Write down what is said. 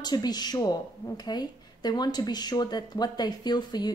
To be sure, okay? They want to be sure that what they feel for you